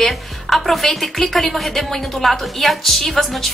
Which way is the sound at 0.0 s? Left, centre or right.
Centre.